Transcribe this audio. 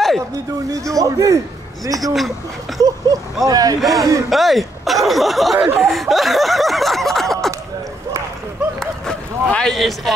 Hey! Niet doen, niet doen. Niet doen. Hey! Hij is